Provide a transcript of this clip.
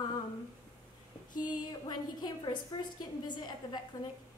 When he came for his first kitten visit at the vet clinic,